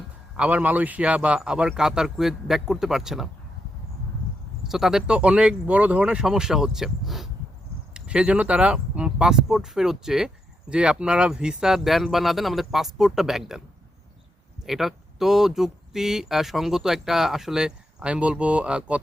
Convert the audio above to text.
আবার মালয়েশিয়া বা আবার কাতার, কুয়েত ব্যাক করতে পারছে না। সো তাদের তো অনেক বড় ধরনের সমস্যা হচ্ছে। সেই জন্য তারা পাসপোর্ট ফেরত চেয়ে যে আপনারা ভিসা দেন বা না দেন, আমাদের পাসপোর্টটা ব্যাক দেন। এটা তো যুক্তি সঙ্গত একটা আসলে আমি বলবো কথা।